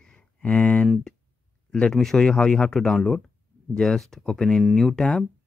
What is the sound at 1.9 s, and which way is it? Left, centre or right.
Speech, centre.